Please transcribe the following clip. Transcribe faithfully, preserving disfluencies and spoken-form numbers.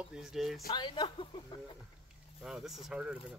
These days. I know. Yeah. Wow, this is harder than it